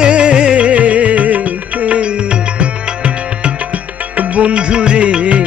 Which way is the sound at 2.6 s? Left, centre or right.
Right.